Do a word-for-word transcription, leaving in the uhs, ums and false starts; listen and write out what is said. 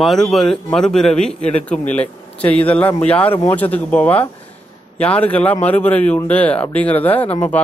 மறுப மறுபிறவி எடுக்கும் நிலை. சரி, இதெல்லாம் யார் மோட்சத்துக்கு போவா, யாருக்கெல்லாம் மறுபிறவி உண்டு அப்படிங்கிறத நம்ம பார்க்க.